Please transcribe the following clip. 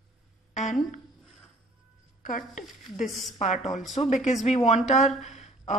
And cut this part also, because we want our